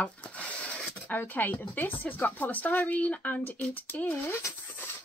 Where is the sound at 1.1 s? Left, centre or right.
Left.